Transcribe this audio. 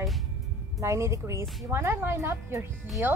90 degrees. You want to line up your heel.